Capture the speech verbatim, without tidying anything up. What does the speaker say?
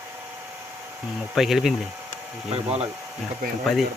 ముప్పైకి వెళ్ళిపోయింది. పది.